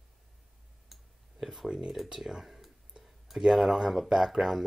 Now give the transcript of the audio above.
if we needed to. Again, I don't have a background.